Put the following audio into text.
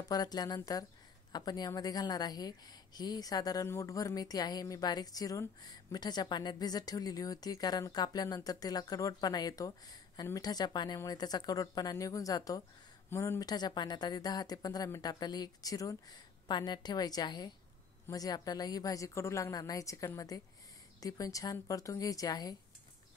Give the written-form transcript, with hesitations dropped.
परतल्यानंतर आपण यामध्ये घालणार आहे ही साधारण मूठभर मेथी आहे. मी बारीक चिरून मिठाच्या पाण्यात भिजत ठेवलेली होती, कारण कापल्यानंतर तिला कडवटपणा येतो आणि मिठाच्या पाण्यामुळे त्याचा कडवटपणा निघून जातो. म्हणून मिठाच्या पाण्यात आधी 10 ते 15 मिनिटं आपल्याला ही चिरून पाण्यात ठेवायची आहे, म्हणजे आपल्याला ही भाजी कडू लागणार नाही चिकनमध्ये. ती पण छान परतून घ्यायची आहे.